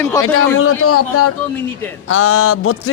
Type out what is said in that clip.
এটা মূলত আপনার 32।